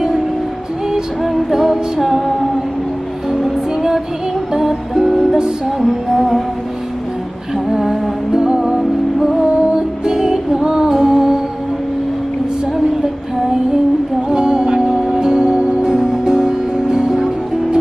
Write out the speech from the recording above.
只想獨裁，能自愛偏不懂得相愛，留下我沒意外，變心的太應該。